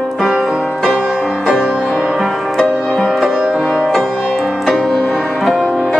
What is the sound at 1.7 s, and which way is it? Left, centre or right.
Music, right.